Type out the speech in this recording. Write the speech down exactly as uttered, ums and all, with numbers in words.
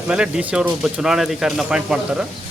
ಮೇಲೆ D C ಅವರು ಒಬ್ಬ ಚುನಾವಣಾಧಿಕಾರಿನ ಅಪಾಯಿಂಟ್ ಮಾಡ್ತಾರೆ.